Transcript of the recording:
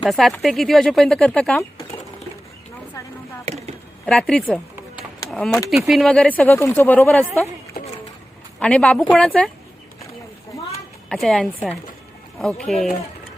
7 ते किती वाजेपर्यंत करता काम? रात्रीचं. मग टिफिन वगैरे सगळं तुमचं बरोबर असतं? आणि बाबू कोणाचं आहे? अच्छा, यांचं आहे. ओके.